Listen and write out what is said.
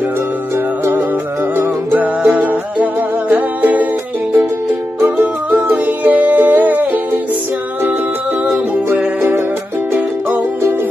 Lullaby. Ooh, yeah, somewhere over.